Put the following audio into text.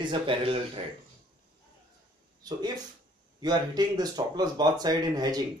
Is a parallel trade. So if you are hitting the stop loss both side in hedging,